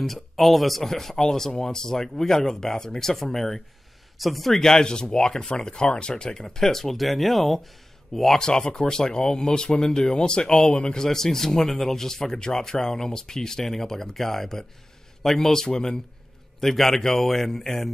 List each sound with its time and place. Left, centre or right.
0.0 s speech: centre
4.6 s speech: centre
8.4 s speech: centre
11.1 s speech: centre
16.5 s speech: centre